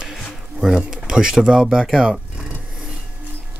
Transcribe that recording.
We're going to push the valve back out.